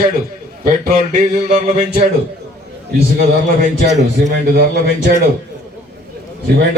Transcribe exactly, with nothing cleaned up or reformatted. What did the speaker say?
Petrol diesel ధరలు పెంచాడు, ఇసుక ధరలు పెంచాడు, సిమెంట్ ధరలు పెంచాడు. సిమెంట్.